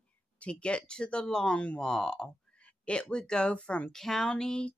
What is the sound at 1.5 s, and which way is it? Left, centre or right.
Speech, left.